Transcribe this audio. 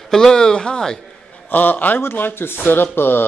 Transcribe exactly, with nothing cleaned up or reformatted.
Hello, hi. Uh, I would like to set up a